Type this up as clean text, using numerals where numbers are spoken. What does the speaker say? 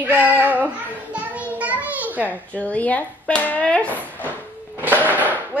You go. Here, Julia first.